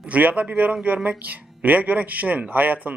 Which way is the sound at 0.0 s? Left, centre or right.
Right.